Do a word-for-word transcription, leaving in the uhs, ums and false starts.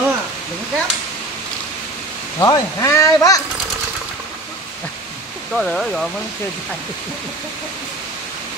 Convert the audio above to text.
Đừng có kéo. Rồi, hai ba. Có lửa rồi mới chưa chạy.